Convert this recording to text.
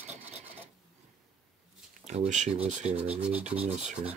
I wish she was here. I really do miss her.